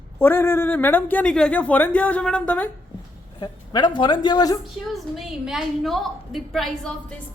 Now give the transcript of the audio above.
અરે રે રે રે, મેડમ ક્યાં નીકળ્યા? ક્યાં ફોરેનથી આવ્યો છો મેડમ તમે? મેડમ, ફોરેનથી આવ્યા છો? Excuse me, may I know the price of this?